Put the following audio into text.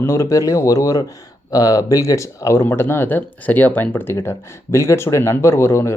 300 பேர்லேயும் ஒரு பில்கேட்ஸ் அவர் மட்டும்தான் அதை சரியாக பயன்படுத்திக்கிட்டார். பில்கேட்ஸுடைய நண்பர் ஒருவர்.